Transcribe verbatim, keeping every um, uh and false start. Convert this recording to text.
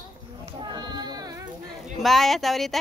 Vaya, hasta ahorita.